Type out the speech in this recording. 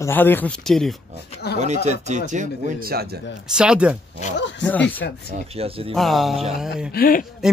Hada yexdem f ttilifun. Wanita d Titi, win d Saɛdan. Saɛdan. يا سيدي.